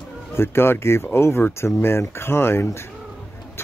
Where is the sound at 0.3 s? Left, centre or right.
Left.